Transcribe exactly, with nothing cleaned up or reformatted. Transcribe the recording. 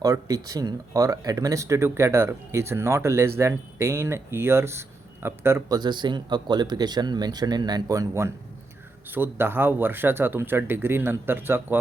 Or teaching or administrative cadre is not less than ten years after possessing a qualification mentioned in nine point one. So दहा वर्षाचा तुमच्या डिग्रीनंतरचा.